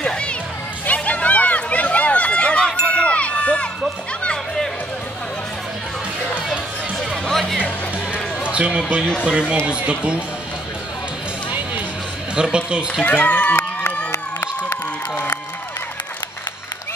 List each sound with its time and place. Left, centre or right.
0.1 s music: left
0.9 s a sound: left
2.7 s crowd: left
7.2 s music: centre
8.1 s a sound: right
9.2 s speech: right
12.4 s speech: right
13.0 s speech: left